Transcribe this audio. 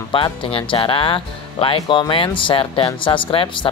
4 dengan cara like, comment, share, dan subscribe.